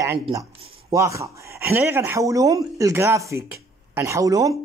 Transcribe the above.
عندنا. واخا حنايا غنحولوهم للغرافيك، غنحولوهم.